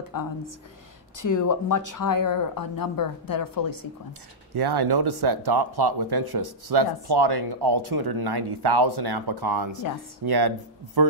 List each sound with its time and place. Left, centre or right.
0.1 s speech: left
4.6 s speech: right